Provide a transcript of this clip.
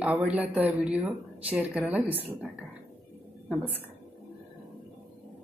आवडला तर video share करायला विसरू नका. नमस्कार.